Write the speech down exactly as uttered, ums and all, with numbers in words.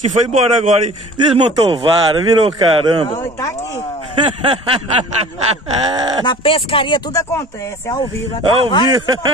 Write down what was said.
Que foi embora agora, hein? Desmontou vara, virou caramba. Não, tá aqui. Na pescaria tudo acontece, é ao vivo. Até ao vivo.